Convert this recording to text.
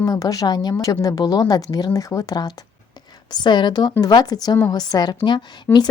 Бажаннями, щоб не було надмірних витрат. В середу, 27 серпня, місяць.